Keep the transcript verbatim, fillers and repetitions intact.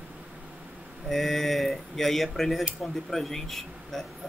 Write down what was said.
É, e aí é para ele responder para a gente, né, a